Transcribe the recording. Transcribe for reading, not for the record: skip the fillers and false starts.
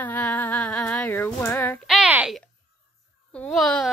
Firework. Hey! What?